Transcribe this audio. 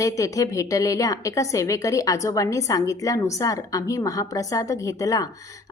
तेथे भेटलेल्या एका सेवेकरी आजोबांनी सांगितल्यानुसार आम्ही महाप्रसाद घेतला.